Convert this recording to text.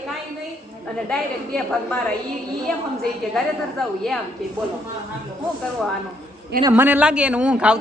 કાંઈ નહીં, અને ડાયરેક્ટ બે ભાગ મારા. ઈ એમ સમજે કે ઘરે ધર જાવું એમ કે. બોલો, શું કરવું આનું? એને મને લાગે એને ઊંઘ.